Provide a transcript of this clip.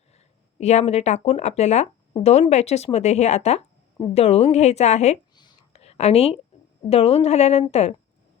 यामध्ये टाकून आपल्याला दोन बॅचेसमध्ये हे आता दळून घ्यायचं आहे. आणि दळून झाल्यानंतर.